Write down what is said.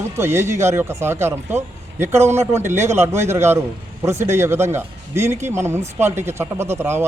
ప్రభుత్వ ఏజీ గారి యొక్క సహకారంతో ఇక్కడ ఉన్నటువంటి లీగల్ అడ్వైజర్ గారు ప్రొసీడ్ అయ్యే విధంగా దీనికి మన మున్సిపాలిటీకి చట్టబద్ధత రావాలి.